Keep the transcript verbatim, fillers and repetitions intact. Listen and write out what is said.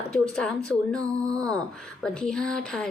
จุดสามศูนย์ น วันที่ ห้า ธั